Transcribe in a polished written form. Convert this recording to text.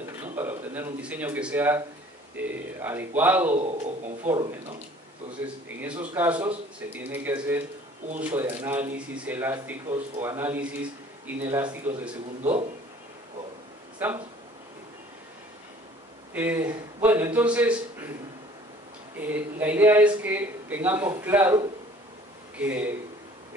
¿No? Para obtener un diseño que sea adecuado o conforme, ¿no? Entonces, en esos casos se tiene que hacer uso de análisis elásticos o análisis inelásticos de segundo orden. ¿Estamos? Bueno, entonces, la idea es que tengamos claro que